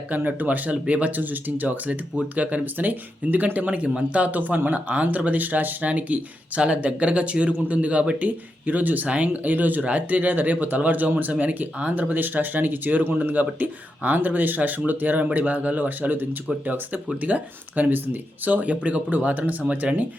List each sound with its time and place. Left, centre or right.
0.1 s speech: right